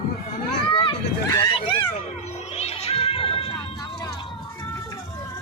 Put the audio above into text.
জলটা বের করতে হবে।